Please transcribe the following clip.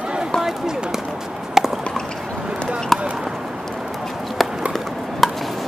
5-2.